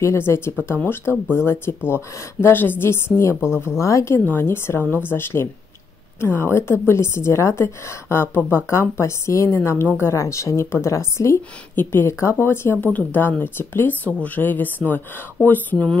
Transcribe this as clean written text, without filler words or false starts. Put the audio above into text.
Успели зайти, потому что было тепло. Даже здесь не было влаги, но они все равно взошли. Это были сидераты по бокам посеяны намного раньше. Они подросли, и перекапывать я буду данную теплицу уже весной. Осенью.